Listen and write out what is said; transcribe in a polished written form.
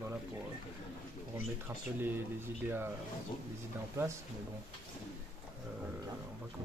Voilà, pour remettre un peu les idées en place. Mais bon, on va